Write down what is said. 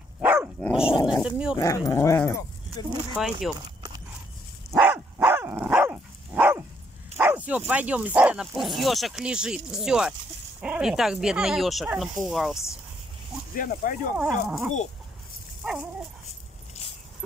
Может, он это мертвый? Пойдем. Все, пойдем, Зена, пусть ёшек лежит. Все. И так бедный ёшек напугался. Зена, пойдем, все, фу.